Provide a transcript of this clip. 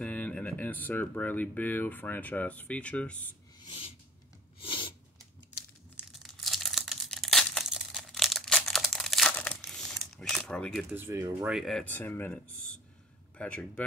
And an insert Bradley Beal franchise features. We should probably get this video right at 10 minutes. Patrick.